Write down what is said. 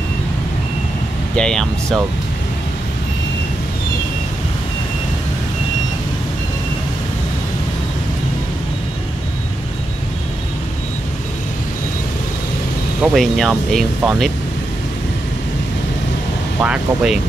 Dây âm sườn. Cốt yên nhôm yên Phoenix, khóa cốt yên.